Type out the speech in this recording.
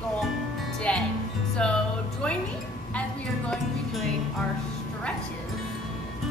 Day. So join me as we are going to be doing our stretches.